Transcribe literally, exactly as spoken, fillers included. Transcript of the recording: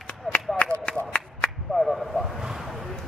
Five on the clock. Five on the clock.